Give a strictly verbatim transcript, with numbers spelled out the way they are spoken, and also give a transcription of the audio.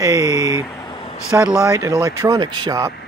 A satellite and electronics shop.